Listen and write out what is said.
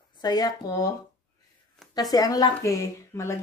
Saya ko. Kasi ang laki, malagyan.